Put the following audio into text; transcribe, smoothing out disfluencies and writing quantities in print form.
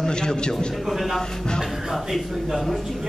Nie obciąża. Tylko że na tej Solidarności, gdzie